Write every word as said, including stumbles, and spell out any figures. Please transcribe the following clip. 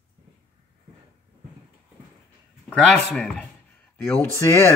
Craftsman, the old C